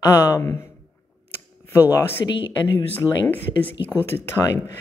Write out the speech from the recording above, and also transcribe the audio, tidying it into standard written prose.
velocity and whose length is equal to time.